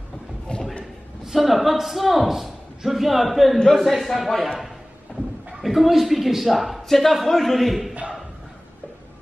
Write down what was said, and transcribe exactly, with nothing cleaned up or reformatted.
Oh, mais ça n'a pas de sens. Je viens à peine de... Je sais, c'est incroyable. Mais comment expliquer ça? C'est affreux, je vous dis.